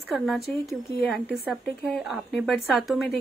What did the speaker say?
करना चाहिए क्योंकि ये एंटीसेप्टिक है। आपने बरसातों में